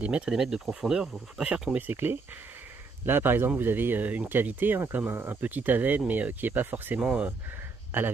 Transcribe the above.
Des mètres et des mètres de profondeur, faut pas faire tomber ses clés. Là par exemple vous avez une cavité, hein, comme un petit aven, mais qui n'est pas forcément à la